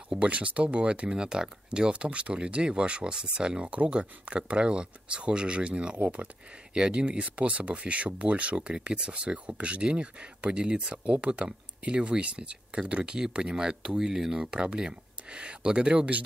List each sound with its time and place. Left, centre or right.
0.1 s speech: right
1.1 s speech: centre
14.4 s speech: right